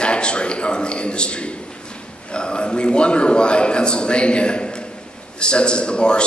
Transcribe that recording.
Tax rate on the industry. And we wonder why Pennsylvania sets the bar.